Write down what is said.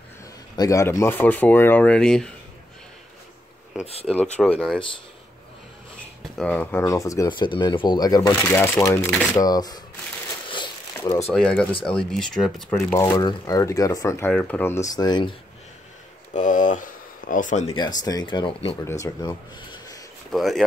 I got a muffler for it already. It looks really nice. I don't know if it's going to fit the manifold. I got a bunch of gas lines and stuff. What else? Oh yeah, I got this LED strip. It's pretty baller. I already got a front tire put on this thing. I'll find the gas tank. I don't know where it is right now. But yeah.